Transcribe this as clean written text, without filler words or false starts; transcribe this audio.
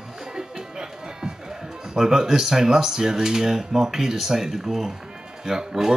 Well, about this time last year, the marquee decided to go. Yeah, we were.